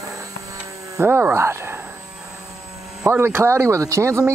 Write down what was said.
All right. Partly cloudy with a chance of